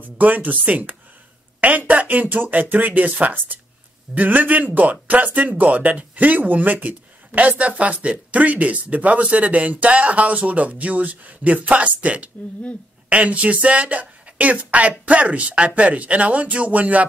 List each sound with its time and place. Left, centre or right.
0.2 s speech: right